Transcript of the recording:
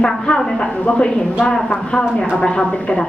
ฟางข้าวเนี่ยค่ะหนูก็เคยเห็นว่าฟางข้าวเนี่ยเอาไปทำเป็นกระดาษ